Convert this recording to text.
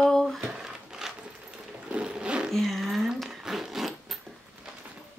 And